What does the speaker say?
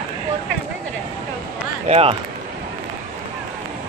Well, it's kind of weird that it goes left. Yeah.